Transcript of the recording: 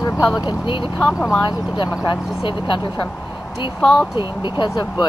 Republicans need to compromise with the Democrats to save the country from defaulting because of Bush.